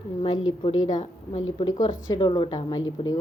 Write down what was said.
മല്ലിപ്പൊടി ഇടുക. മല്ലിപ്പൊടി കുറച്ചിടുള്ളൂ കേട്ടോ. മല്ലിപ്പൊടി.